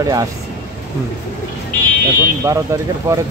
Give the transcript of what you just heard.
আসছি। এখন 12 তারিখের পরে।